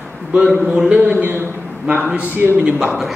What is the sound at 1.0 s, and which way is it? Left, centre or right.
A man's voice, right.